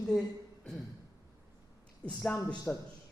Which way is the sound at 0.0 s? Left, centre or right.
Centre.